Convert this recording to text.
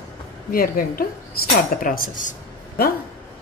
We are going to start the process.